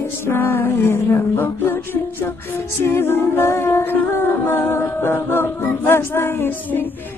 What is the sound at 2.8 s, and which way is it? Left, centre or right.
Music, left.